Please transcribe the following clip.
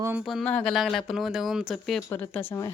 ओम पण महाग लागला, पण उद्या ओमचं पेपर, त्याच्यामुळे.